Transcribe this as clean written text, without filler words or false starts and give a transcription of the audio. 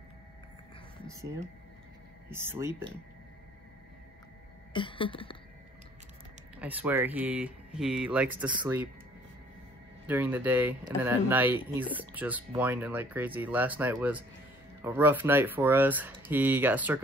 You see him? He's sleeping. I swear he likes to sleep during the day, and then at night he's just whining like crazy. Last night was a rough night for us. He got circumcised.